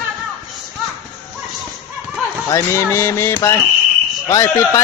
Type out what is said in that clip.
ไป มี ไป ไป ปิดไป